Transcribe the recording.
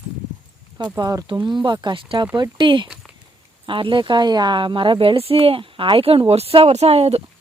ಪಾಪ ಅವ್ರು ತುಂಬ ಕಷ್ಟಪಟ್ಟು ಅರ್ಲೆಕಾಯಿ ಆ ಮರ ಬೆಳೆಸಿ ಆಯ್ಕೊಂಡು ವರ್ಷ ವರ್ಷ ಆಯೋದು.